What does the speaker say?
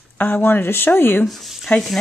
I wanted to show you how you can